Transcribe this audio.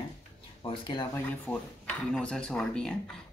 और इसके अलावा ये 3 नोज़ल्स और भी हैं।